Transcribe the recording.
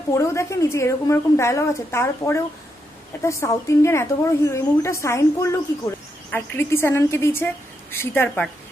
পড়েও দেখেনি যে এরকম এরকম ডায়লগ আছে, তারপরেও একটা সাউথ ইন্ডিয়ান এত বড় হিরো এই মুভিটা সাইন করলো কি করে? আর কৃতি স্যাননকে দিয়েছে সীতার পার্ট।